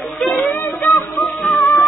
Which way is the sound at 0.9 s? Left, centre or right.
Centre.